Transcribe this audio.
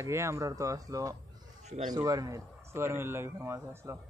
আগে আমরার তো আছলো sugar mill, sugar mill লাগি ফেমাস আছলো।